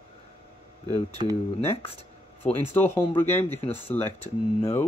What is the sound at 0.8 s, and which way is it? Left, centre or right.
Speech, centre.